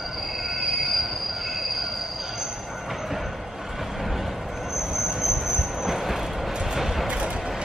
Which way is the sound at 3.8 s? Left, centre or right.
Centre.